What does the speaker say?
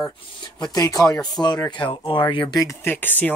what they call your floater coat, or your big thick seal.